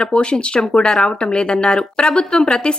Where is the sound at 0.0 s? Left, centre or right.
Left.